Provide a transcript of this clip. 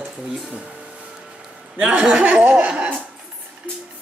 더 이쁨. 어?